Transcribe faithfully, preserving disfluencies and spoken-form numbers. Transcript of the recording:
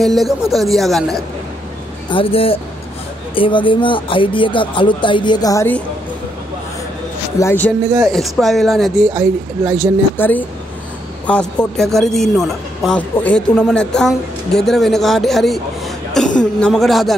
එක මතක තියාගන්න. හරිද? ඒ වගේම I D එකක්, අලුත් I D එක හරි, ලයිසන් එක එක්ස්පයර් වෙලා නැති ලයිසන් එකක් හරි පාස්පෝට් එකක් හරි තියෙන්න ඕන. පාස්පෝට් ඒ තුනම නැත්තම් ගෙදර වෙන කාට හරි නමකට හදන්න.